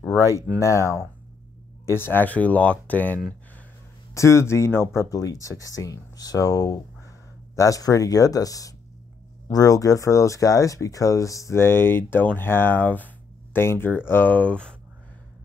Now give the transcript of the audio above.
Right now is actually locked in to the No Prep Elite 16. So that's pretty good. That's real good for those guys because they don't have danger of